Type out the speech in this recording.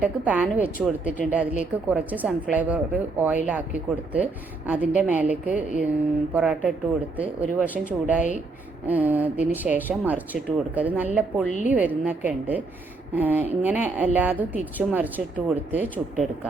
PAN വെച്ച് കൊടുത്തിട്ടുണ്ട്. അതിലേക്ക് കുറച്ച് സൺഫ്ലവർ ഓയിലാക്കി കൊടുത്ത് അതിന്റെ മേലേക്ക് പൊറോട്ട ഇട്ട് കൊടുത്ത് ഒരു വശം ചൂടായി ഇതിന് ശേഷം മറിച്ചിട്ട് കൊടുക്കുക. അത് നല്ല പൊള്ളി വരുന്നൊക്കെ ഉണ്ട്. ഇങ്ങനെ എല്ലാതും തിരിച്ചും മറിച്ചിട്ട് കൊടുത്ത് ചുട്ടെടുക്കാം.